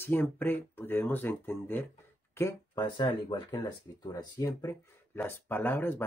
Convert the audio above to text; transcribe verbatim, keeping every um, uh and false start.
Siempre debemos entender que pasa al igual que en la escritura. Siempre las palabras van